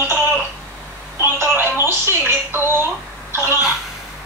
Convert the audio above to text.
Kontrol emosi gitu karena.